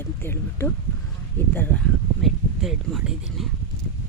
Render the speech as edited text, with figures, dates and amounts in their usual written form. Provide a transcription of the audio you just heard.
ಅಂತೇಳ್ಬಿಟ್ಟು ಈ ಥರ ಮೆಥಡ್ ಮಾಡಿದ್ದೀನಿ.